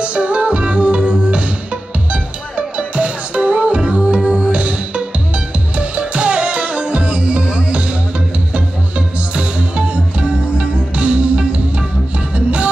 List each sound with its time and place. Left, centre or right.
0.0 s music: right
2.5 s music: right
7.4 s music: right
9.3 s music: right